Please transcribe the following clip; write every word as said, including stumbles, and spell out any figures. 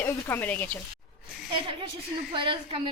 Öbür kameraya geçelim. Evet arkadaşlar, şimdi Poyraz kamera.